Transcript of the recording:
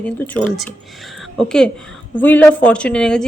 কিন্তু চলছে। Okay, wheel of fortune energy.